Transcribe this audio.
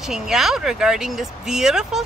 Reaching out regarding this beautiful